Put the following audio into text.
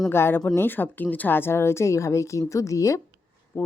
গায়ের ওপর নেই, সব কিন্তু ছাড়া ছাড়া রয়েছে। এইভাবেই কিন্তু দিয়ে।